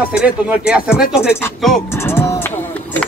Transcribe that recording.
Hace retos, no el que hace retos de TikTok.